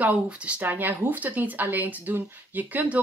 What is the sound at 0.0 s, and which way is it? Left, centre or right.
Speech, centre.